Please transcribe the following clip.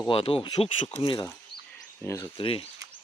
사과도 쑥쑥 큽니다. 이 녀석들이.